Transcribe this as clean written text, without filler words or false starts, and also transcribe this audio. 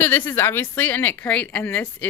So this is obviously a KnitCrate, and this